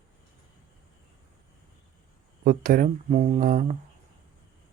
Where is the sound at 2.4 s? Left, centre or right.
Right.